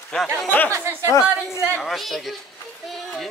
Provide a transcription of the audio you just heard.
Ya korkma sen Sefa abin güven. Yavaşça git.